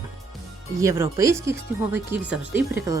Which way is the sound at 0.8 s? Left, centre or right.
Centre.